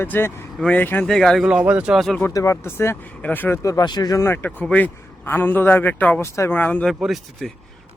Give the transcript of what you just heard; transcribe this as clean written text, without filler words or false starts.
হয়েছে এবং এখান থেকে গাড়িগুলো অবাধে চলাচল করতে পারতেছে। এটা শরীয়তপুরবাসীর জন্য একটা খুবই আনন্দদায়ক একটা অবস্থা এবং আনন্দদায়ক পরিস্থিতি।